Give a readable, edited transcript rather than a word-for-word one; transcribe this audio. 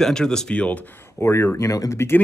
To enter this field, or you're, in the beginning.